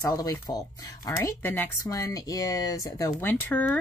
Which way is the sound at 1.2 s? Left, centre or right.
Left.